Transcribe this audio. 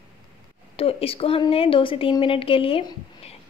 तो इसको हमने 2 से 3 मिनट के लिए।